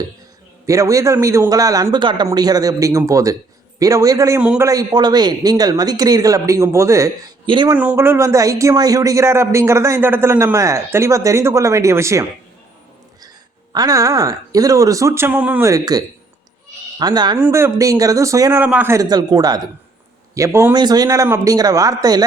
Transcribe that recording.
பிற உயிர்கள் மீது உங்களால் அன்பு காட்ட முடிகிறது அப்படிங்கும் போது, பிற உயிர்களையும் உங்களை போலவே நீங்கள் மதிக்கிறீர்கள் அப்படிங்கும் போது இறைவன் உங்களுள் வந்து ஐக்கியமாகி விடுகிறார் அப்படிங்கிறத இந்த இடத்துல நம்ம தெளிவாக தெரிந்து கொள்ள வேண்டிய விஷயம். ஆனால் இதில் ஒரு சூட்சமமும் இருக்குது. அந்த அன்பு அப்படிங்கிறது சுயநலமாக இருத்தல் கூடாது. எப்பவுமே சுயநலம் அப்படிங்கிற வார்த்தையில்.